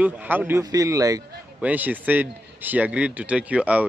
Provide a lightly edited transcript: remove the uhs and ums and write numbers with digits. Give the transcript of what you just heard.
How do you feel like when she said she agreed to take you out?